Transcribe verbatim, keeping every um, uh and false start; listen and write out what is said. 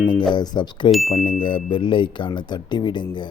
பண்ணுங்கள், சப்ஸ்கிரைப் பண்ணுங்கள், பெல் ஐக்கானை தட்டி விடுங்க.